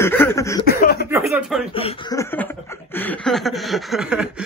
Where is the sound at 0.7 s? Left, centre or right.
Left.